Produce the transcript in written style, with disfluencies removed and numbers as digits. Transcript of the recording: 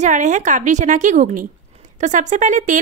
जा रहे हैं काबली चना की घुगनी। तो सबसे पहले तेल